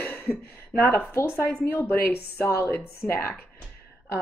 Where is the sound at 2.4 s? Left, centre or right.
Left.